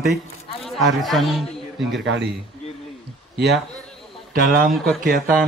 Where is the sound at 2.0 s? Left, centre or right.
Right.